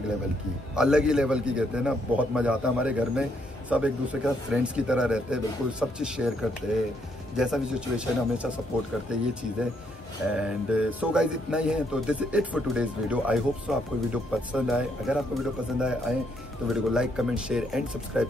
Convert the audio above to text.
Level की, अलग ही level की कहते हैं ना, बहुत मज़ा आता है। हमारे घर में सब एक दूसरे के साथ फ्रेंड्स की तरह रहते हैं, बिल्कुल सब चीज़ शेयर करते हैं, जैसा भी सिचुएशन है हमेशा सपोर्ट करते हैं, ये चीज़ है। And so guys इतना ही है, तो this is it for today's video. I hope so आपको वीडियो पसंद आए। अगर आपको वीडियो पसंद आए तो वीडियो को like, comment, share and subscribe।